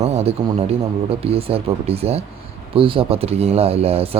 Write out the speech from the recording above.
அதுக்கு முன்னாடி நம்மளோட பிஎஸ்ஆர் ப்ராப்பர்ட்டிஸை புதுசாக பார்த்துட்ருக்கீங்களா, இல்லை?